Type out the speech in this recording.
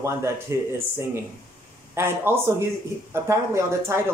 One that he is singing. And also, he apparently on the title.